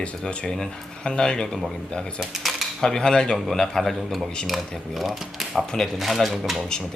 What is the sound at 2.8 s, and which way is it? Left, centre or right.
Speech, centre.